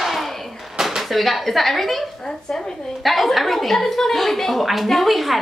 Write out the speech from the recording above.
Yay. So we got, is that everything? That's everything. That is everything. No, that is not everything. Oh, I knew we had